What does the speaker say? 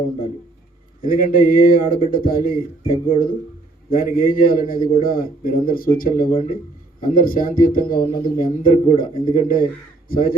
ఉండాలి. ఎందుకంటే ఏ ఆడబిడ్డ తాళి తెగ్గకూడదు. దానికి ఏం చేయాలనేది కూడా మీరందరూ సూచనలు ఇవ్వండి. అందరు శాంతియుతంగా ఉన్నందుకు మీ అందరికి కూడా, ఎందుకంటే సహజ.